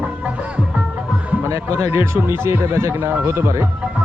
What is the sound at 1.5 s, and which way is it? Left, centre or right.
Speech, right.